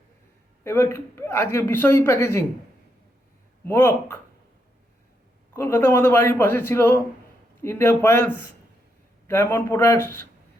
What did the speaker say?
এবার আজকের বিষয়ই প্যাকেজিং। মোড়ক। কলকাতা আমাদের বাড়ির পাশে ছিল India files, diamond products.